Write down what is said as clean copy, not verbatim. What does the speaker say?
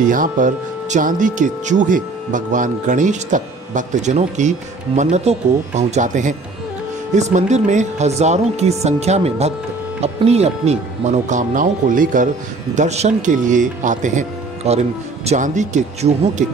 यहाँ पर चांदी के चूहे भगवान गणेश तक भक्तजनों की मन्नतों को पहुंचाते हैं। इस मंदिर में हजारों की संख्या में भक्त अपनी अपनी मनोकामनाओं को लेकर दर्शन के लिए आते हैं और इन चांदी के चूहों के।